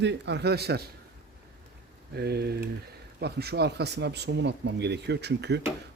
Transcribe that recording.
Şimdi arkadaşlar bakın şu arkasına bir somun atmam gerekiyor. Çünkü